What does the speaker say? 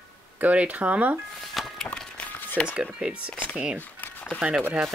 Gudetama. It says go to page 16 to find out what happened.